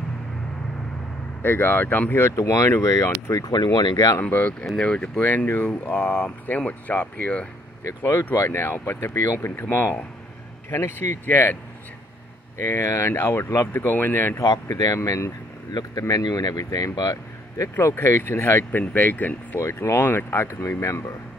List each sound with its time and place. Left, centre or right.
1.4 s speech: left
2.2 s speech: left
3.3 s speech: left
4.2 s speech: left
8.0 s speech: left
9.6 s speech: left
12.5 s speech: left
14.4 s speech: left
15.0 s speech: left
16.0 s speech: left
17.7 s speech: left
18.7 s speech: left
19.6 s speech: left